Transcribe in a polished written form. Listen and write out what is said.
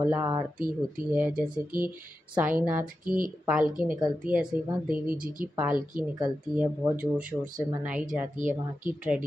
आरती होती है। जैसे कि साईनाथ की पालकी निकलती है, ऐसे ही वहाँ देवी जी की पालकी निकलती है। बहुत ज़ोर शोर से मनाई जाती है वहाँ की।